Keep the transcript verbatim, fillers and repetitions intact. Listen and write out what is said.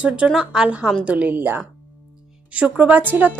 জন্য আলহামদুলিল্লাহ। শুক্রবার ছিল।